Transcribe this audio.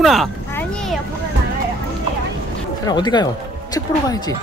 아니에요. 보면 알아요. 안 돼요. 사랑 어디 가요? 책 보러 가야지.